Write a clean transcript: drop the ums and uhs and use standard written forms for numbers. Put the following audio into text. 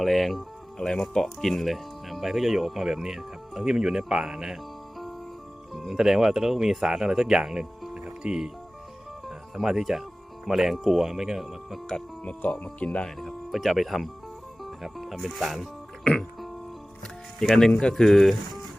ลงอะไรมาเกาะกินเลยนะใบก็จะโยกออกมาแบบนี้นะครับทั้งที่มันอยู่ในป่านะฮะ นั่นแสดงว่าจะต้องมีสารอะไรสักอย่างหนึ่งนะครับ ที่ สามารถที่จะแมลงกลัวไม่ก็มากัดมาเกาะมากินได้นะครับ ก็จะเอาไปทำ นะครับทำเป็นสาร อีกอันหนึ่งก็คือ